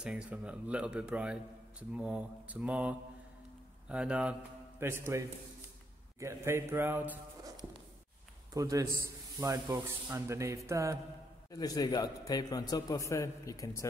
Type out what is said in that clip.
Things from a little bit bright to more to more, and basically get paper out, put this light box underneath there. Literally got paper on top of it. You can turn.